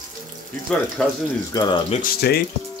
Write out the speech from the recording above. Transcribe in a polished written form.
You've got a cousin who's got a mixtape.